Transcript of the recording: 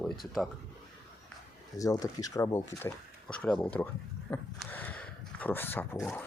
Так. Взяв такі шкрабалки та й пошкрябав трохи. Просапував.